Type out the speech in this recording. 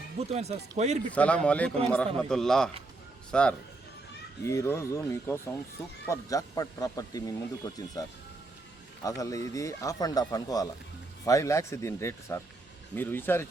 అద్భుతమైన sir, square bit. సలాం అలైకుం వరహమతుల్లాహ్. Sir, ఈరోజు మీకోసం super jackpot property మీ ముందుకు వచ్చింది సార్. అసలు ఇది half and half అనుకోవాలా. 5 ల్యాక్స్ దీని రేటు సార్. మీరు.